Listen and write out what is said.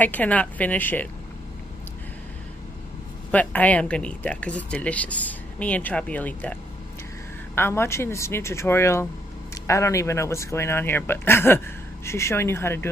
I cannot finish it. But I am going to eat that because it's delicious. Me and Choppy will eat that. I'm watching this new tutorial. I don't even know what's going on here, but she's showing you how to do